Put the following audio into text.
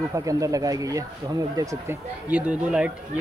गुफा के अंदर लगाई गई है। तो हम लोग देख सकते हैं ये दो दो लाइट ये।